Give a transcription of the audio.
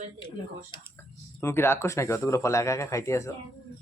তুমি কি রাক্ষস নাকি অতগুলো ফল একা একা খাইতে আসো?